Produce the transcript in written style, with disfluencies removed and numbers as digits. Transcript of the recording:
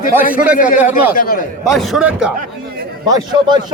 2200 টাকা, দেখেন মাছ। 2200 টাকা, 2200, 2200।